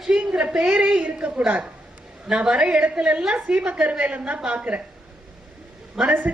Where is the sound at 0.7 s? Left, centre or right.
Right.